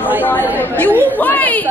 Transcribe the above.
You all white.